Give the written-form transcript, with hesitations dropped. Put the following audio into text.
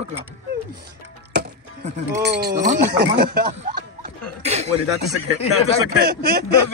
ولې دا ته څه کوې؟ دا ته څه کوې؟